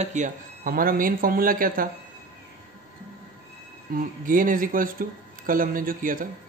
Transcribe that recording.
किया। हमारा main formula क्या था, gain is equals to, कल हमने जो किया था।